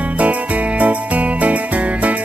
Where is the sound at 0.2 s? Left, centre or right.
Right.